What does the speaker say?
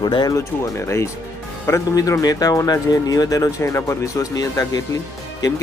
જોડાયેલો છું અને રહીશ. પરંતુ મિત્રો, નેતાઓના જે નિવેદનો છે એના પર વિશ્વસનીયતા કેટલી? કેમ કે